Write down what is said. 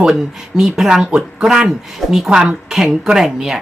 น มีพลังอดกลั้น มีความแข็งแกร่งเนี่ย